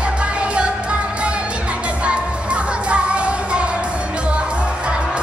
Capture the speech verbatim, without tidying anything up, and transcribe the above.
ไปหยุดลังเลที่ต่างกันไปเพราะหัวใจเต็มดวงฉัน